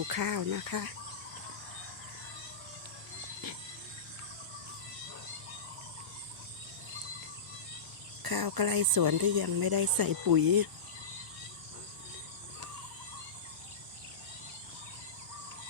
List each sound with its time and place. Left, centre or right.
0.1 s speech: right
8.2 s speech: right